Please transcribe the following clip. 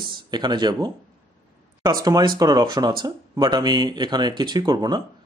এখানে যাব, কাস্টমাইজ করার অপশন আছে, বাট আমি এখানে কিছুই করব না।